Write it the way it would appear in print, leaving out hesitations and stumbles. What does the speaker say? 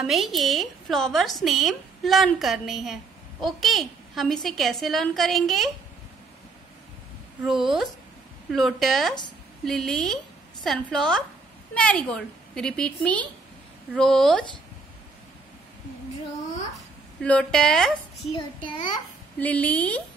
हमें ये flowers name learn करने हैं। ओके, हम इसे कैसे लर्न करेंगे? Rose, lotus, lily, sunflower, marigold. Repeat me. Rose, lotus, lily,